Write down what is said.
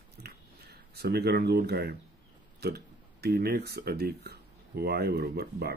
समीकरण 2 काय? तर 3x अधिक y बरोबर 22.